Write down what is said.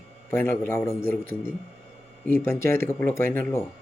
ఫైనల్కు రావడం జరుగుతుంది. ఈ పంచాయతీ కప్లో ఫైనల్లో.